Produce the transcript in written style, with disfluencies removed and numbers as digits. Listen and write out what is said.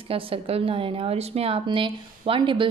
इसका सर्कल बना लेना है और इसमें आपने 1 टेबल।